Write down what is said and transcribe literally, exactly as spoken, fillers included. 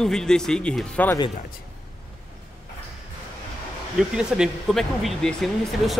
Um vídeo desse aí, guerreiros, fala a verdade. Eu queria saber como é que um vídeo desse não recebeu seu